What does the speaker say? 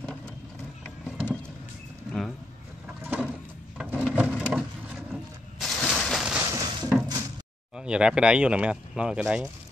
Đó, giờ ráp cái đáy vô nè mấy anh, nó là cái đáy.